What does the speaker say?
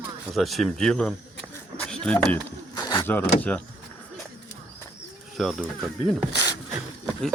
За цим ділом слідити. Зараз я сяду в кабіну. І